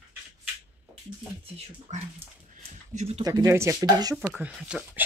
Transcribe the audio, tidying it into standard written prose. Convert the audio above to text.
Иди, я тебя еще покормлю. Так, давайте я подержу пока. А то